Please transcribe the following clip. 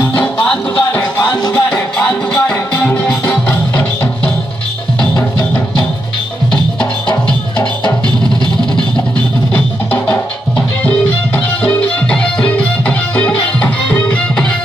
ପାନ ଦୁକାନେ, ପାନ ଦୁକାନେ, ପାନ ଦୁକାନେ।